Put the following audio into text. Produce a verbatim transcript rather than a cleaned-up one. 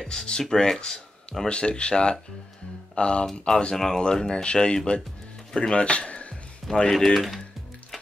Super X, number six shot. Um, obviously I'm not gonna load in there and show you, but pretty much all you do.